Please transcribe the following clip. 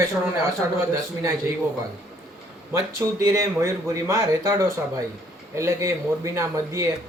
અને અષાઢ દસમીના જય ગોપાલ. મચ્છુ તીરે મયુરપુરીમાં રહેતા ડોસાભાઈ, એટલે કે મોરબીના મધ્યે.